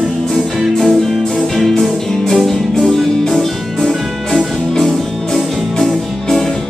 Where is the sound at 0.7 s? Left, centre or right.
Centre.